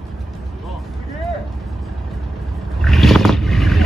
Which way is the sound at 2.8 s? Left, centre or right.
Centre.